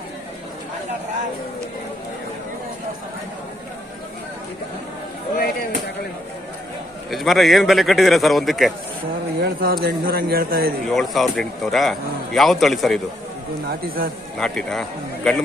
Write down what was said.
ಯಜಮಾನ, ಏನ್ ಬೆಲೆ ಕಟ್ಟಿದ್ದೀರಾ ಸರ್ ಒಂದಕ್ಕೆ? ಸರ್ 7,800 ಹಂಗೆ ಹೇಳ್ತಾ ಇದೀವಿ. 7,800. ಯಾವ ತಳಿ ಸರ್ ಇದು? ಇದು ನಾಟಿ ಸರ್. ನಾಟಿನಾ? ಗಂಡು.